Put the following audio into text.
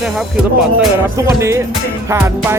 นะครับคือ Sportster นะครับ ทุกวันนี้ผ่านไป